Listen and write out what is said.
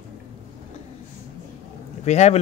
If we have a